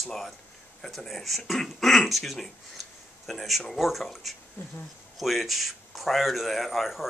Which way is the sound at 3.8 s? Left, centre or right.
Centre.